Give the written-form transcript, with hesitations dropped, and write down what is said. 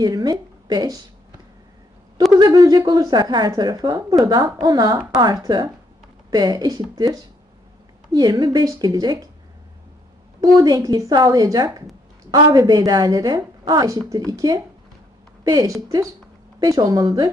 25. 9'a bölecek olursak her tarafı buradan 10A artı B eşittir 25 gelecek. Bu denkliği sağlayacak A ve B değerleri A eşittir 2, B eşittir 5 olmalıdır.